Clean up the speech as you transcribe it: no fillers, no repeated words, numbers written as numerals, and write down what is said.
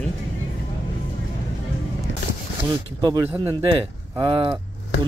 오늘 김밥을 샀는데,